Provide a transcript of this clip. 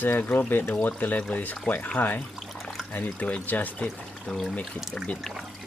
Grobet, the water level is quite high. I need to adjust it to make it a bit